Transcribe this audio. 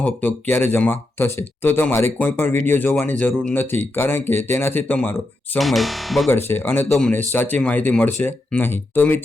હપ્તો ક્યારે જમા થશે. તો તમારે કોઈ પણ વિડીયો જોવાની જરૂર નથી, કારણ કે તેનાથી તમારો સમય બગડશે અને તમને સાચી માહિતી મળશે નહીં. તો મિત્રો.